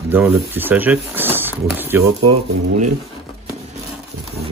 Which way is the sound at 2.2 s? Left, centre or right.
Centre.